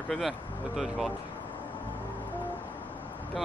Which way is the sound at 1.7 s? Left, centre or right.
Left.